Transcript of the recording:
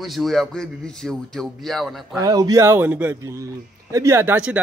Sɛ wei akɔyɛ biribi kyerɛ hotel, obiara wɔ ne kwan. Obiara wɔ ne baabi. Ebi a daakye.